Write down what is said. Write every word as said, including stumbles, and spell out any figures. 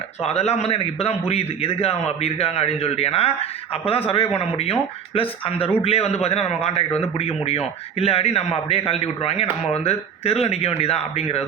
So அதெல்லாம் வந்து எனக்கு இப்போ தான் புரியுது, எதுக்கு அவங்க அப்படி இருக்காங்க அப்படின்னு சொல்லிட்டு. ஏன்னா அப்போ தான் சர்வே பண்ண முடியும். ப்ளஸ் அந்த ரூட்லேயே வந்து பார்த்தீங்கன்னா நம்ம கான்டாக்ட் வந்து பிடிக்க முடியும். இல்லாட்டி நம்ம அப்படியே கழட்டி விட்ருவாங்க, நம்ம வந்து தெருவில் நிற்க வேண்டியதான் அப்படிங்கிறது.